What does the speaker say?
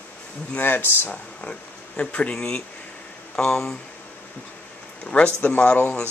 That's pretty neat. The rest of the model is